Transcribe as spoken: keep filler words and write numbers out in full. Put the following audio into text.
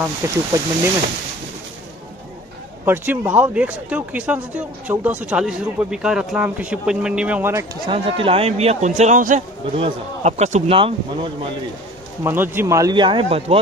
कृषि उपज मंडी में। पर्ची भाव देख सकते हो किसान साथियों, चौदह सौ चालीस रुपये बिका रतलाम कृषि उपज मंडी में। हमारा किसान साथी लाए भैया, कौन से गांव से? बधवा से। आपका शुभ नाम? मनोज मालवी। मनोज जी मालवी आए बधवा।